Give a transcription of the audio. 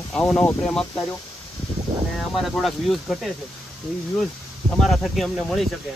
આવો નવો પ્રેમ આપતા રહ્યો. અને અમારે થોડાક વ્યૂઝ ઘટે છે, તો એ વ્યૂઝ તમારા થકી અમને મળી શકે.